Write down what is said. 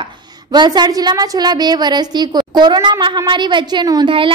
વલસાડ જિલ્લામાં છેલ્લા 2 વર્ષથી કોરોના મહામારી વચ્ચે નોંધાયેલા.